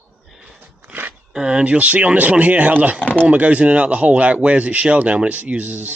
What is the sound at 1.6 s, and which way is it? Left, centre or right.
Speech, right.